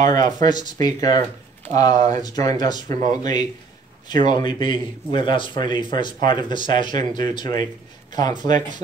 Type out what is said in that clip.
Our first speaker has joined us remotely. She will only be with us for the first part of the session due to a conflict.